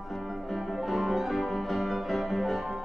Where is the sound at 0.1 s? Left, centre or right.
Centre.